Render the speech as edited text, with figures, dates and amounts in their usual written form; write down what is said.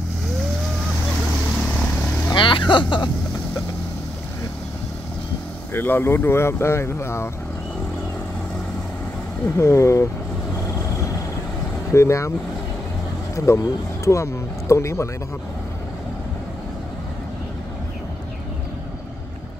เดี๋ยวเราลุ้นดูครับได้หรือเปล่า โอ้โห คือน้ำ ถนนท่วมตรงนี้หมดเลยนะครับ